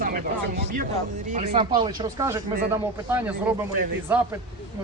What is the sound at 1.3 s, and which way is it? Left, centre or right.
Speech, centre.